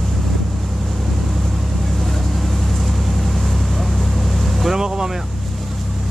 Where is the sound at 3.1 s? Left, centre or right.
Centre.